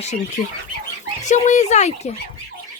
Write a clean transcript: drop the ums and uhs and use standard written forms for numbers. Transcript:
Що, мої зайки?